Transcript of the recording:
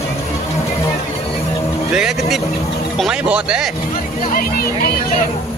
देखिए कितनी पानी बहुत है।